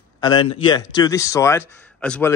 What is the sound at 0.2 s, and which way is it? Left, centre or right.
A man's voice, centre.